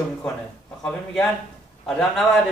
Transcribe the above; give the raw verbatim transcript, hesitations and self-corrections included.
می‌کنه. خب می‌گن آدم نباید.